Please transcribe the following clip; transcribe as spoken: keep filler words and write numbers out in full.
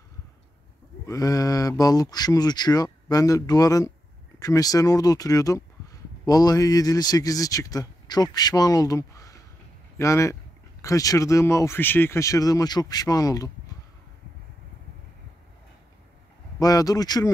Ee, ballı kuşumuz uçuyor. Ben de duvarın kümeslerin orada oturuyordum. Vallahi yedili sekizli çıktı. Çok pişman oldum. Yani kaçırdığıma, o fişeği kaçırdığıma çok pişman oldum. Bayağıdır uçurmuyor.